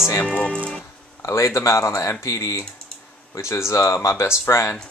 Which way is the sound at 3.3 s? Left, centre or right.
Left.